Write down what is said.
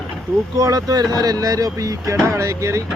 തൂക്കുവാളത്ത് വരുന്നവരെല്ലാവരും അപ്പോൾ ഈ കടയിൽ കയറി.